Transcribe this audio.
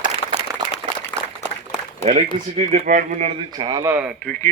Electricity department అనేది చాలా tricky.